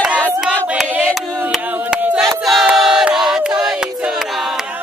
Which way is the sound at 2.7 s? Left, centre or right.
Centre.